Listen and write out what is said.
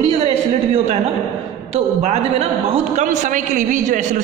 अगर एक्सेलरेट भी होता है ना तो बाद में ना बहुत कम समय के लिए भी जो।